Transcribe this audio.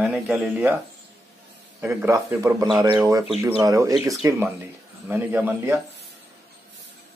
मैंने क्या ले लिया, अगर ग्राफ पेपर बना रहे हो या कुछ भी बना रहे हो, एक स्केल मान ली। मैंने क्या मान लिया?